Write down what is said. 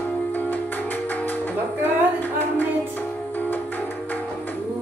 Locker den Arm mit.